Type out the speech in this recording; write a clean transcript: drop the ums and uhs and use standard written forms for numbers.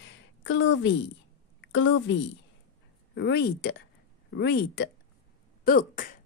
Groovy, groovy, read, read, book.